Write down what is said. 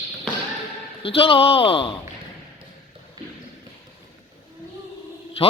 괜찮아.